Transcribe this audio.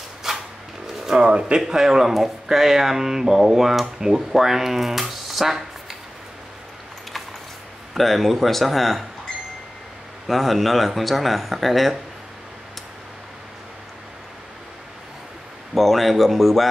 Rồi tiếp theo là một cái bộ mũi khoan sắt. Đây mũi khoan sắt ha. Nó hình nó là khoan sắt nè, HSS. Bộ này gồm 13.